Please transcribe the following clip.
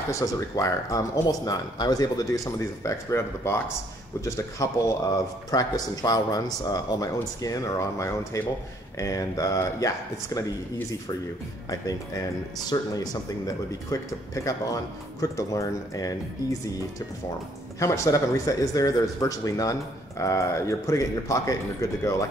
Does it require? Almost none. I was able to do some of these effects right out of the box with just a couple of practice and trial runs on my own skin or on my own table. And yeah, it's going to be easy for you, I think, and certainly something that would be quick to pick up on, quick to learn, and easy to perform. How much setup and reset is there? There's virtually none. You're putting it in your pocket and you're good to go. Like